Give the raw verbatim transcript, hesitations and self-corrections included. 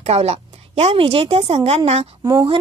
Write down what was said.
पटकावला. या विजेत्या संघांना मोहन.